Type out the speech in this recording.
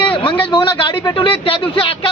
मंगेश भाऊना गाडी पेटवली, त्या दिवशी अख्ख्या.